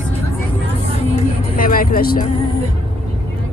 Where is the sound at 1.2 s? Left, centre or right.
Left.